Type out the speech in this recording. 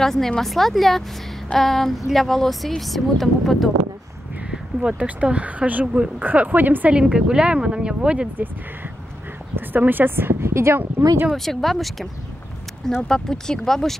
Разные масла для волос и всему тому подобное. Вот, так что ходим с Алинкой, гуляем, она меня водит здесь. Так что мы сейчас идем, мы идем вообще к бабушке, но по пути к бабушке.